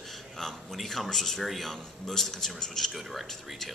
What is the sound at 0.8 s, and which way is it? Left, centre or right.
Speech, centre.